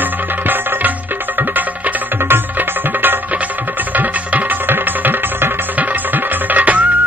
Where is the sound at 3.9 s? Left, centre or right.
Right.